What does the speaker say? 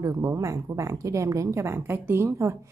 Đường bổn mạng của bạn chỉ đem đến cho bạn cái tiếng thôi.